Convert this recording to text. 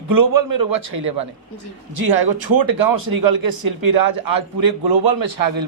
Global में रउआ छैले बानी। जी। जी हाँ, एगो छोट गांव से निकल के शिल्पी राज आज पूरे ग्लोबल में छा गइल।